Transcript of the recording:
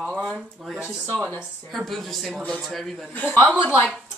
On, which is so unnecessary. Her boobs are saying hello to everybody. Mom would like.